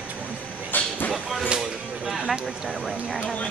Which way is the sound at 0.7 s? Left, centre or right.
Left.